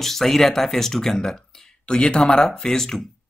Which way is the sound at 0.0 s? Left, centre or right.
Centre.